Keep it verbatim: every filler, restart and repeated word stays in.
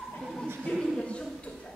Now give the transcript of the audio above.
Humiliation totale.